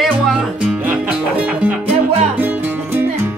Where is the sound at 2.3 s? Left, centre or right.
Right.